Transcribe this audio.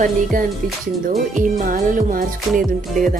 ఫన్నీగా అనిపించిందో ఈ మాలలు మార్చుకునేది ఉంటుంది కదా.